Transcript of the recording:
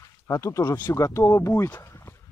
А тут уже все готово будет.